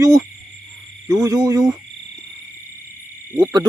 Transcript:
อยู่ อยู่ อยู่ อยู่ โอ้ ปลาดุ